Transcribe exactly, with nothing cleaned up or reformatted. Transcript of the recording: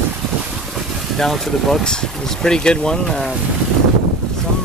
Down for the books. It was a pretty good one. Um, some